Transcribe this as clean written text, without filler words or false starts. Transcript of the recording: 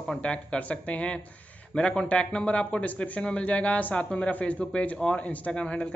Contact कर सकते हैं। मेरा कॉन्टैक्ट नंबर आपको डिस्क्रिप्शन में मिल जाएगा, साथ में मेरा फेसबुक पेज और इंस्टाग्राम हैंडल।